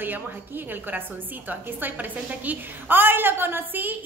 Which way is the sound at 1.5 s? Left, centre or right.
Right.